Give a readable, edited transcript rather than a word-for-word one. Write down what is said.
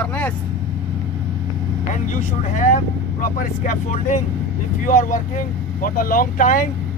Harness, and you should have proper scaffolding if you are working for the long time.